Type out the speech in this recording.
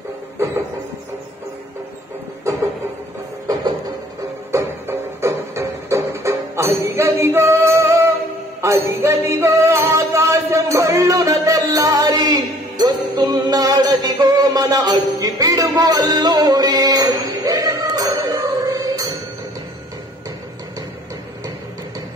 అదిగదిగో అదిగదిగో ఆకాశం భళ్ళున తెల్లారి వస్తున్నాడదిగో మన అగ్గి పిడుగు అల్లూరి.